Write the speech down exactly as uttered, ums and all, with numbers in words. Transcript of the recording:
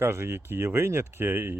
Каже, які є винятки.